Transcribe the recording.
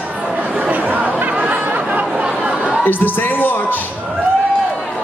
It's the same watch.